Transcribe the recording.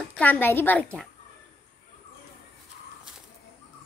കാന്താരി പറിക്കാം.